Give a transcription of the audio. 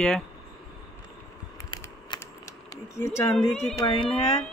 है। देखिए चांदी की कॉइन है।